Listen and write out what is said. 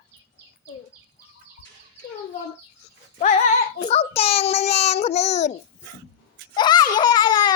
ก็แกงแมลงคนอื่น เฮ้ยเฮ้ยเฮ้ย